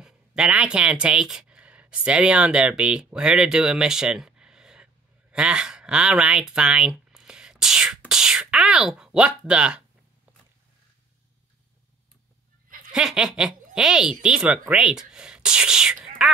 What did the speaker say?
That I can't take. Steady on there, B. We're here to do a mission. Ah, all right, fine. Ow! What the? Hey, these were great.